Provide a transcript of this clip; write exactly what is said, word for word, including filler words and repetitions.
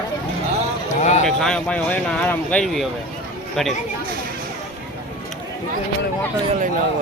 કે સાયો બાયો હોય ને આરામ કરવી હવે ઘડીક. લઈને.